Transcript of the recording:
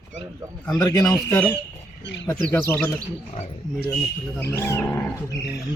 అందరికీ నమస్కారం. పత్రికా సోదరులకు, మీడియా మిత్రులకు అందరికీ.